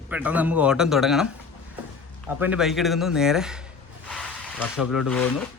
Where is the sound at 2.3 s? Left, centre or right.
Centre.